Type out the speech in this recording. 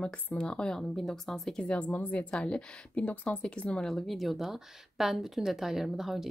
Kısmına Oya Hanım 1098 yazmanız yeterli. 1098 numaralı videoda ben bütün detaylarımı daha önce